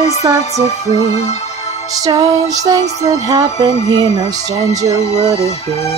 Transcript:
Love to flee. Strange things that happen here, no stranger would it be.